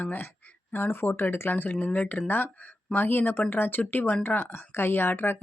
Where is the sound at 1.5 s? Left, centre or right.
Left.